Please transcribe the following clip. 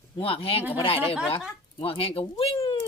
งวกแห้งก็บ่ได้เด้อผัวงวกแห้งก็วิ่ง